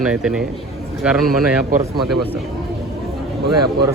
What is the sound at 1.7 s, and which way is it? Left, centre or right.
Speech, right.